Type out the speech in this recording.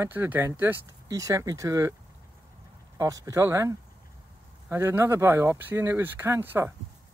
Went to the dentist, he sent me to the hospital then. I did another biopsy and it was cancer.